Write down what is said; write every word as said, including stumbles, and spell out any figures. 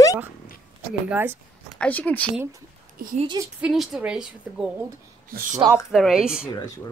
Okay, guys, as you can see, he just finished the race with the gold. He stopped the race.